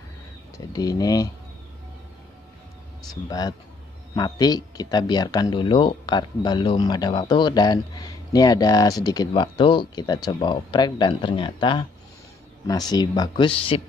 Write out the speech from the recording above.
Jadi ini sempat mati, kita biarkan dulu karena belum ada waktu. Dan ini ada sedikit waktu, kita coba oprek dan ternyata masih bagus, sip.